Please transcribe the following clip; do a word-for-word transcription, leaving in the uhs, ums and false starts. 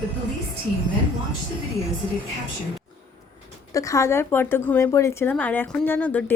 The police team then watched the videos it had captured. তো খাওয়া দাওয়ার পর তো ঘুমিয়ে পড়েছিলাম। আর এখন জানো তো।